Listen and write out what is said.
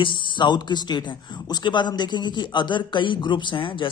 South के state हैं। उसके बाद हम देखेंगे कि अदर कई ग्रुप्स हैं।